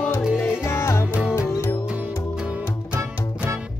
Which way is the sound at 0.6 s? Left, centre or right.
Left.